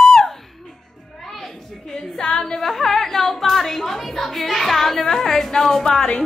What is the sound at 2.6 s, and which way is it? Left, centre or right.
Music, centre.